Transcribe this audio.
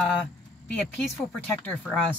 be a peaceful protector for us.